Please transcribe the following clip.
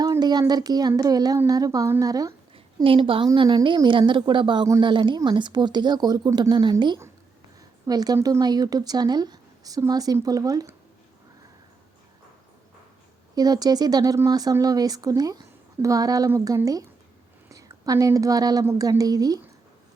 అండి అందరికీ. అందరూ ఎలా ఉన్నారు? బాగున్నారా? నేను బాగున్నానండి. మీరందరూ కూడా బాగుండాలని మనస్ఫూర్తిగా కోరుకుంటున్నానండి. Welcome to my YouTube channel Suma simple world. ఇది వచ్చేసి ధనుర్మాసంలో వేసుకునే ద్వారాల ముగ్గండి. 12 ద్వారాల ముగ్గండి ఇది.